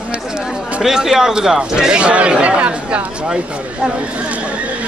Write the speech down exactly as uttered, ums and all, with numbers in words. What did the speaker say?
ქრისტე აღდგა. გაიხარეთ.